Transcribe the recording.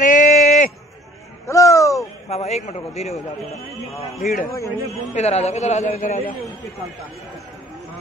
चलो बाबा एक मिनट रुको, धीरे हो जाओ थोड़ा, भीड़ है। इधर आ जाओ, इधर आ जाओ, इधर आ जाओ।